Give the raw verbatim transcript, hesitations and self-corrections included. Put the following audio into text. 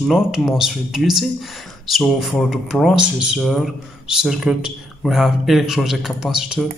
Not MOSFET D C. So for the processor circuit, we have electrolytic capacitor.